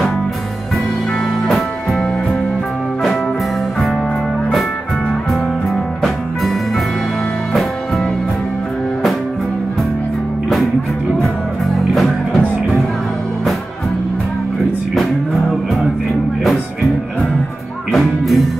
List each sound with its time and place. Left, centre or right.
1.5 s music: centre
11.9 s music: centre
15.0 s music: centre
17.9 s music: centre